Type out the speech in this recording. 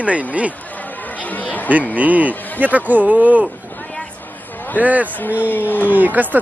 यिनी यिनी यो त को हो? यास्मी। कस्तो।